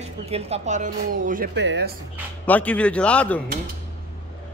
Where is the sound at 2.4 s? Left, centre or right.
Centre.